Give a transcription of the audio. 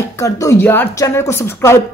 कर दो यार, चैनल को सब्सक्राइब।